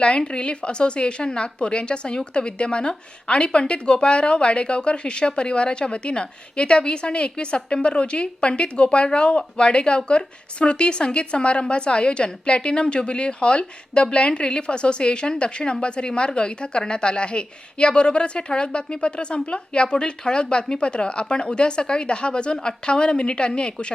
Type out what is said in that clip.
Blind relief association Nagpur यांच्या संयुक्त विद्यमानं आणि पंडित गोपाळराव वाडेगावकर शिष्य परिवाराच्या वतीनं येत्या 20 आणि 21 सप्टेंबर रोजी पंडित गोपाळराव वाडेगावकर स्मृती संगीत समारंभाचं आयोजन Platinum Jubilee Hall, the Blind Relief Association, दक्षिण अंबाझरी मार्ग इथं करण्यात आलं आहे. याबरोबरच हे ठळक बातमीपत्र संपलं. यापुढील ठळक बातमीपत्र आपण उद्या सकाळी 10 वाजून 58 मिनिटांनी ऐकू शकता.